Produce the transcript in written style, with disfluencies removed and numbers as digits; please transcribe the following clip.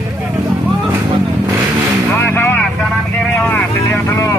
Awas, awas, kanan kiri awas, dilihat dulu.